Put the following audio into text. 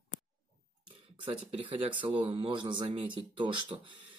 Кстати, переходя к салону, можно заметить то, что